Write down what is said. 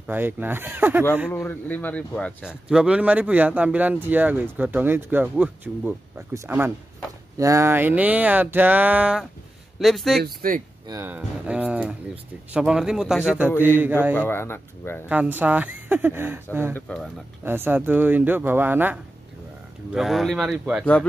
Baik. Nah, 25.000 aja. 25.000 ya tampilan dia guys. Godongnya juga jumbo, bagus, aman. Ya, ini ada lipstick. Lipstick. Nah, lipstick. Siapa ngerti mutasi dadi kayak bawa anak dua ya. Kansa. Ya, satu induk bawa anak. Nah, satu induk bawa anak dua. 25.000 aja.